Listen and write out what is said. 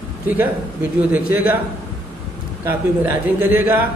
ठीक है, वीडियो देखिएगा, कॉपी में राइटिंग करिएगा।